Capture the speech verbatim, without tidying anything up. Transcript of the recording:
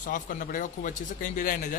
साफ करना पड़ेगा खूब अच्छे से, कहीं भी रह ना जाए।